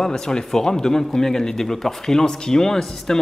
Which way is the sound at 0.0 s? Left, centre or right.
Centre.